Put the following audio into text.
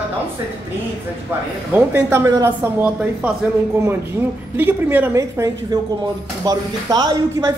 Dá uns 130, 140. Vamos tentar melhorar essa moto aí fazendo um comandinho. Liga primeiramente pra gente ver o comando, o barulho que tá e o que vai.